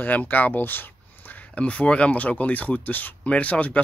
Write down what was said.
Remkabels. En mijn voorrem was ook al niet goed, dus om eerlijk te zijn was ik best